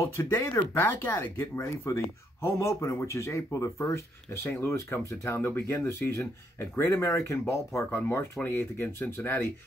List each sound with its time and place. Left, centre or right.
0.0 s speech: left